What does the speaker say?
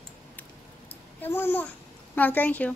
One more. No, thank you.